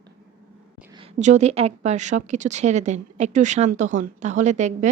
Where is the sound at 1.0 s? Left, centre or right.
Right.